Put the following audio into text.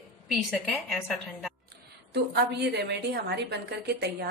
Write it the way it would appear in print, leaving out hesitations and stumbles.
P सकें ऐसा ठंडा। तो अब ये रेमेडी हमारी बनकर के तैयार।